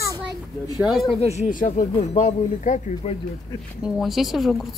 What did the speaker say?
Сейчас, подожди, сейчас возьмешь бабу или Катю и пойдет. О, здесь уже огурцы.